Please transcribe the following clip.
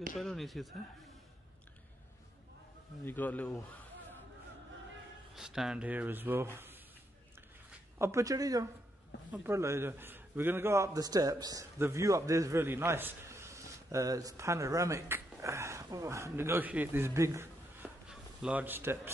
You got a little stand here as well. Up chadi jao. We're going to go up the steps. The view up there is really nice. It's panoramic. Oh, negotiate these big, large steps.